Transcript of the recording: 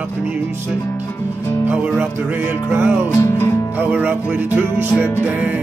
Up the music, power up the real crowd, power up with a two-step dance.